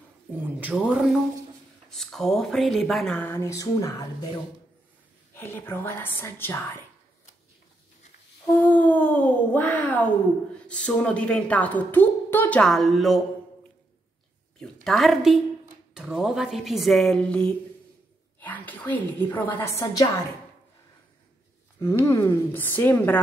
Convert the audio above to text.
Un giorno scopre le banane su un albero e le prova ad assaggiare. Oh, wow! Sono diventato tutto giallo. Più tardi trova dei piselli e anche quelli li prova ad assaggiare. Sembra